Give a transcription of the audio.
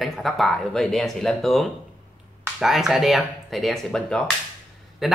Tránh phải thất bại bởi vì đen sẽ lên tướng. Đó, ăn xa đen thì đen sẽ bình chốt. Đến.